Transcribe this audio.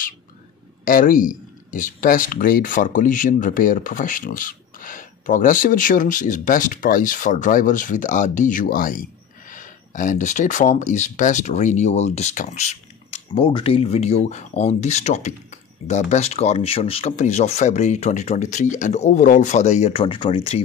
Erie is best grade for collision repair professionals. Progressive Insurance is best price for drivers with a DUI. And State Farm is best renewal discounts. More detailed video on this topic, the best car insurance companies of February 2023 and overall for the year 2023.